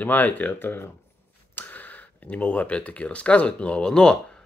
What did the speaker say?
Понимаете, это не могу опять-таки рассказывать много, но.